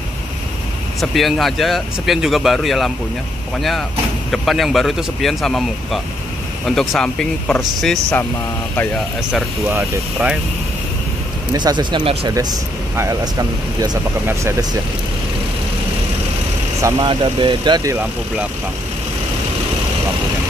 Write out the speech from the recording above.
Spion aja, spion juga baru ya lampunya. Pokoknya depan yang baru itu spion sama muka. Untuk samping persis sama kayak SR2 HD Prime. Ini sasisnya Mercedes. ALS kan biasa pakai Mercedes ya. Sama ada beda di lampu belakang. Lampunya.